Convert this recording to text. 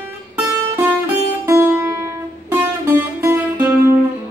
(no speech)